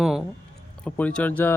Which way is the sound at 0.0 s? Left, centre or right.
Centre.